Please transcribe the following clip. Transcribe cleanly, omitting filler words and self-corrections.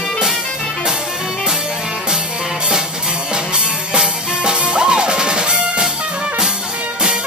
(no speech)